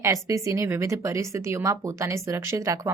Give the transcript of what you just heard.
એસપીસીની વિવિધ પરિસ્થિતિઓમાં પોતાને સુરક્ષિત રાખવા.